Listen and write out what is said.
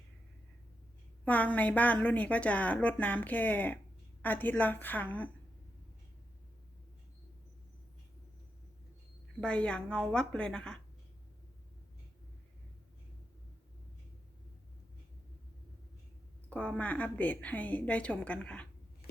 วางในบ้านรุ่นนี้ก็จะรดน้ำแค่อาทิตย์ละครั้ง ใบอย่างเงาวับเลยนะคะ ก็มาอัปเดตให้ได้ชมกันค่ะ